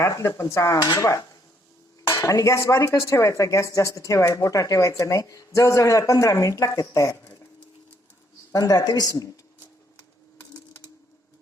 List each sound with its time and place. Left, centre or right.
0.0 s speech: left
8.5 s speech: left